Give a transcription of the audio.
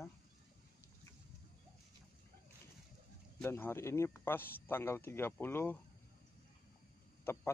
Dan hari ini pas tanggal 30, tepat.